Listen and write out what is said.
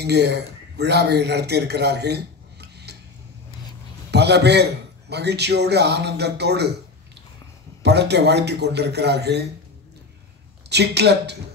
இங்கே விழாவை நடத்தியிருக்கிறார்கள். பல பேர் மகிழ்ச்சியோடு ஆனந்தத்தோடு படத்தை வாழ்த்தி கொண்டிருக்கிறார்கள். சிக்லெட்.